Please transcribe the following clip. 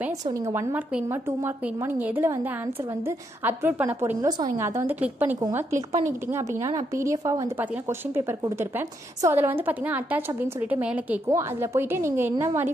So நீங்கள் 1 mark வேணுமா, 2 mark வேணுமா, நீங்கள் எதில் வந்து ஆன்சர் வந்து அப்லோட் பண்ண போகிறீங்களோ ஸோ நீங்கள் அதை வந்து கிளிக் பண்ணிக்கோங்க. கிளிக் பண்ணிக்கிட்டீங்க அப்படின்னா நான் பிடிஎஃபாக வந்து பார்த்தீங்கன்னா கொஸ்டின் பேப்பர் கொடுத்துருப்பேன். ஸோ அதில் வந்து பார்த்தீங்கன்னா அட்டாச் அப்படின்னு சொல்லிட்டு மேலே கேட்கும். அதில் போயிட்டு நீங்கள் என்ன மாதிரி